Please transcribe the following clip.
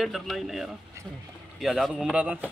डरना ही नहीं यार, ये आज़ाद घूम रहा था।